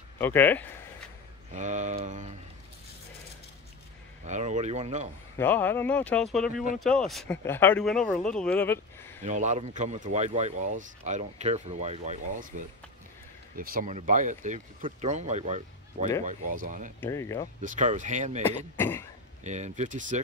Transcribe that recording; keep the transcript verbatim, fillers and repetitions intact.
Okay. Uh, I don't know. What do you want to know? No, I don't know. Tell us whatever you want to tell us. I already went over a little bit of it. You know, a lot of them come with the wide white walls. I don't care for the wide white walls, but if someone would buy it, they could put their own white, white, white, Yeah. white walls on it. There you go. This car was handmade in fifty-six.